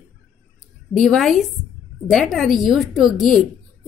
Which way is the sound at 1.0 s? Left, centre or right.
Centre.